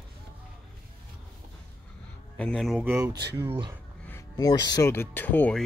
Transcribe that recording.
And then we'll go to more so the toy.